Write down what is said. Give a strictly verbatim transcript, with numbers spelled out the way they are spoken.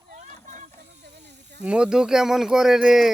মধু কেমন করে রে?